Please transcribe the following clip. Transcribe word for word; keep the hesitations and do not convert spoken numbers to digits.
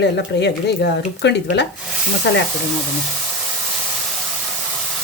ಎಲ್ಲ ಫ್ರೈ ಆಗಿದೆ. ಈಗ ರುಬ್ಕೊಂಡಿದ್ವಲ್ಲ ಮಸಾಲೆ ಹಾಕ್ಬಿಡೋಣ ಅದನ್ನು.